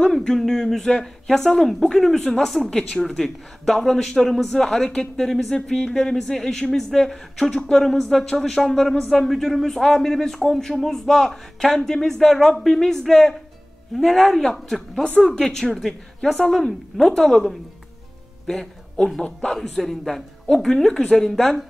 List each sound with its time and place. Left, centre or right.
0.0 s a man's voice: centre
15.0 s speech: centre
15.4 s a man's voice: centre